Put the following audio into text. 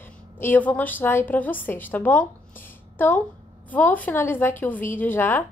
E eu vou mostrar aí pra vocês, tá bom? Então, vou finalizar aqui o vídeo já.